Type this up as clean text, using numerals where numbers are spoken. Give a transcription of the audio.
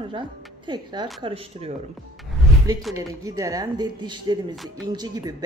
Sonra tekrar karıştırıyorum. Lekeleri gideren ve dişlerimizi inci gibi.